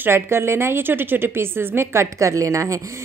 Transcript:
Shred कर लेना है, ये छोटे छोटे पीसेस में कट कर लेना है।